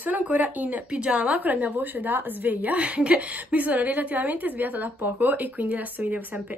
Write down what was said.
Sono ancora in pigiama con la mia voce da sveglia, perché mi sono relativamente svegliata da poco e quindi adesso mi devo sempre